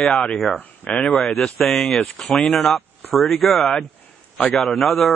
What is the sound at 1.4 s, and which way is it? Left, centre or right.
Speech, centre.